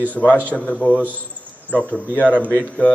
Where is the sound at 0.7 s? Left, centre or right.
Centre.